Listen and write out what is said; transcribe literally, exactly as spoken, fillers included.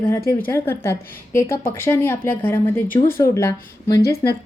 घरातले विचार करतात की एका पक्षाने आपल्या घरामध्ये जीव सोडला म्हणजेच नक्की.